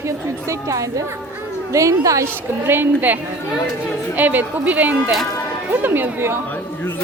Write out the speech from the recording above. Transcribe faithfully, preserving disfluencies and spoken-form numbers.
Fiyatı yüksek geldi. Rende aşkım, rende. Evet, bu bir rende. Burada mı yazıyor? yüz.